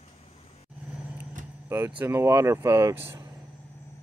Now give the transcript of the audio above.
Boats in the water, folks.